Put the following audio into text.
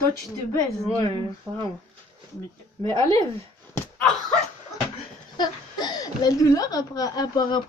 Toi, tu te baises. Ouais, vraiment. Mais enlève. La douleur après.